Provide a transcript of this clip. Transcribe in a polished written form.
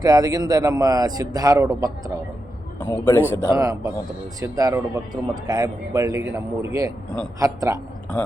ಅದಕ್ಕಿಂತ ನಮ್ಮ ಸಿದ್ಧಾರೂಢ ಭಕ್ತರವರು. ಹುಬ್ಬಳ್ಳಿ ಸಿದ್ಧಾರೂಢ. ಭಕ್ತರು, ಸಿದ್ಧಾರೂಢ ಭಕ್ತರು. ಮತ್ತು ಕಾಯಂ ಹುಬ್ಬಳ್ಳಿಗೆ ನಮ್ಮೂರಿಗೆ ಹತ್ರ.